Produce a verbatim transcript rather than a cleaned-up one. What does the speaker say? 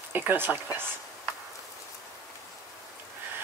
It goes like this.